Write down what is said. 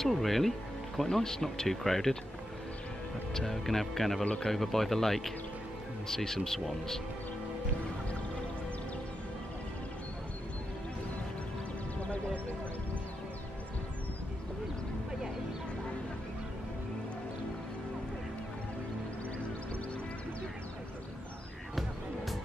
Really quite nice, not too crowded. But we're gonna go and have a look over by the lake and see some swans.